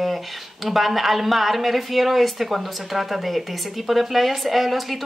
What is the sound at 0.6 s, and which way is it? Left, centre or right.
A woman's voice, centre.